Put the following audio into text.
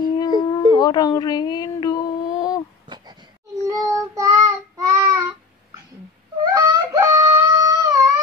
Orang rindu. Rindu kakak. Kakak.